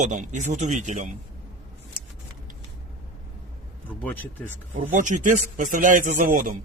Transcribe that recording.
Ізготовителем. Робочий тиск. Робочий тиск виставляється заводом.